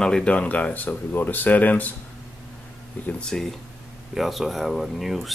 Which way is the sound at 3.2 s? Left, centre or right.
Centre.